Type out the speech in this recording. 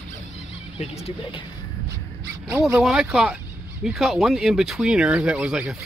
I think he's too big. Oh, well, the one I caught, we caught one in-betweener that was like a